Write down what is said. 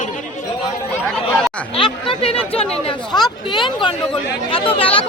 একটা ট্রেনের জন্য না, সব ট্রেন গন্ডগোল, এত বেলা।